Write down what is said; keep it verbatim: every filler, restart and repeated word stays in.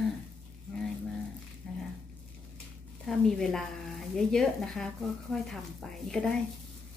ง่ายมากนะคะ ถ้ามีเวลาเยอะๆนะคะ ก็ค่อยทำไปนี่ก็ได้